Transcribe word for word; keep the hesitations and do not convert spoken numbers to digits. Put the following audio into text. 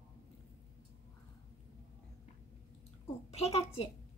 꼭 폐같지?